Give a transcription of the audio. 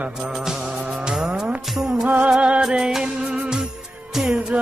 तुम्हारे इंतजार।